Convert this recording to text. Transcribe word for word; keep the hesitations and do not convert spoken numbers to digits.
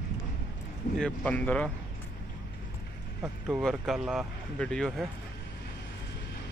ये पंद्रह अक्टूबर का ला वीडियो है।